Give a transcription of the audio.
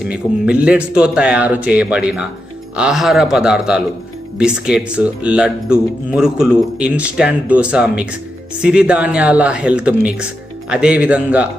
మీకు మిల్లెట్స్తో తయారు చేయబడిన ఆహార పదార్థాలు, బిస్కెట్స్, లడ్డు, మురుకులు, instant dosa mix, సిరిధాన్యాల health mix, అదేవిధంగా.